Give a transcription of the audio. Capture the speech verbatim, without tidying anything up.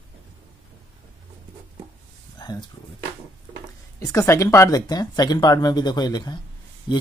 Hence proved. इसका second part देखते हैं। सेकंड पार्ट में भी देखो ये लिखा है, ये।